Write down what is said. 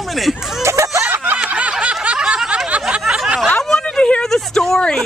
I wanted to hear the story.